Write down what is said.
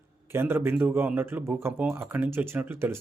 కేంద్ర బిందువుగా ఉన్నట్లు భూకంపం అక్కడి నుంచి వచ్చినట్లు తెలుస్తుంది.